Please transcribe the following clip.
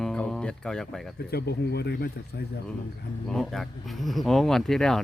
97 9 ยังไปก็ถือ เขาเจ้าบ่ฮู้ว่าได้มาจากไสจากหม่องหัน บ่รู้จัก โอ้ งวดที่แล้ว